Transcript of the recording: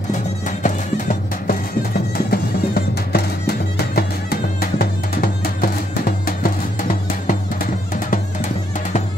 (no speech)